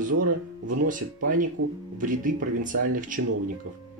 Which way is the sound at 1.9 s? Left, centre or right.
Right.